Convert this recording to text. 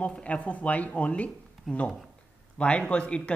Of f of y only? No. Why? Because it